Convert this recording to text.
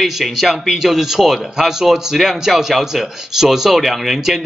以选项 B 就是错的。他说质量较小者所受两人间。